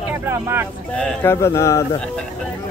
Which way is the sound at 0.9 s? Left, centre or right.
Centre.